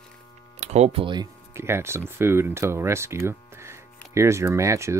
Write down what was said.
Hopefully, catch some food until rescue. Here's your matches.